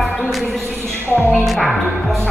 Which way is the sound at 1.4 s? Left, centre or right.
Centre.